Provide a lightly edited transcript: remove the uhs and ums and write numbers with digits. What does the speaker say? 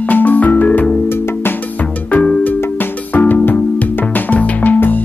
(no speech)